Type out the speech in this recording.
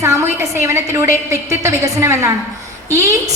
സാമൂഹിക സേവനത്തിലൂടെ വ്യക്തിത്വ വികസനമെന്നാണ്. ഈ